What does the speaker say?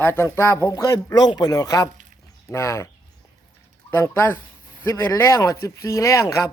ตั้งแต่ผมเคยลงไปแล้วครับ นะ ตั้งแต่ 11 แรงฮอด 14 แรงครับ